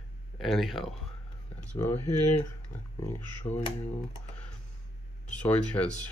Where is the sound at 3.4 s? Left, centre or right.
Centre.